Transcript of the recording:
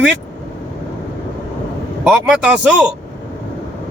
วิต ออกมาต่อสู้